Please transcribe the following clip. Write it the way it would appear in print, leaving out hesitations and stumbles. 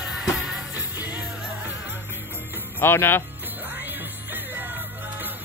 Oh, no.